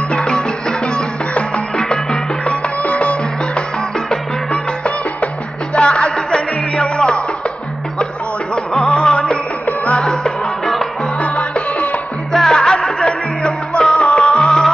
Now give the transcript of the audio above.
إذا عزني الله مقصودهم هوني، مقصودهم هوني. إذا عزني الله.